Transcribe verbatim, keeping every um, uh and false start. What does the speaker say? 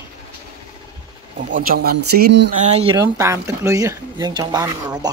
បងប្អូនចង់បានស៊ីនអាយរើមតាមទឹកលុយយើងចង់បានរបស់។